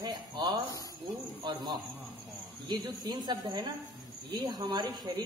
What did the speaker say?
है अ, उ और म। ये जो तीन शब्द है ना, ये हमारे शरीर।